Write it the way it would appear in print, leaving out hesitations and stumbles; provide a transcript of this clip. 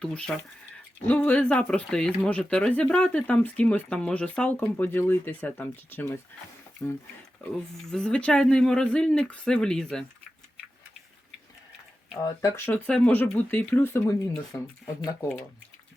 Туша. Ну, ви запросто її зможете розібрати, там з кимось там може салком поділитися там, чи чимось. В звичайний морозильник все влізе. Так що це може бути і плюсом, і мінусом однаково.